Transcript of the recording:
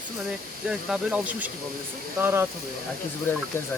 Hani biraz daha böyle alışmış gibi oluyorsun. Daha rahat oluyor yani. Herkesi buraya bekleriz.